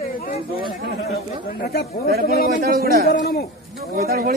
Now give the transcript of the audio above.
ଆଚ୍ଛା, forest ବାଲାମାନଙ୍କୁ phone କର ନା ମୁଁ।